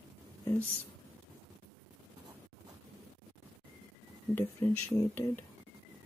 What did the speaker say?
is differentiated.